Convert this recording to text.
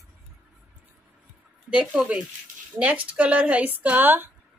देखो भाई next colour है इसका।